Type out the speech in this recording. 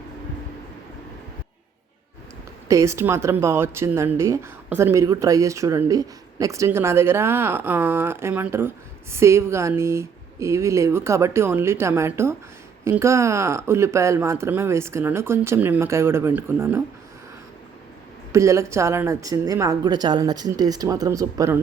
Taste మాత్రం బాగా వచ్చిందండి. ఒకసారి మీరు కూడా ట్రై చేసి చూడండి. నెక్స్ట్ ఇంకా నా దగ్గర ఏమంటారు సేవ్ కానీ ఏవి లేవు కాబట్టి ఓన్లీ టమాటో ఇంకా ఉల్లిపాయలు మాత్రమే వేసుకున్నాను. కొంచెం నిమ్మకాయ కూడా పిండుకున్నాను. పిల్లలకు చాలా నచ్చింది, మాకు కూడా చాలా నచ్చింది. టేస్ట్ మాత్రం సూపర్.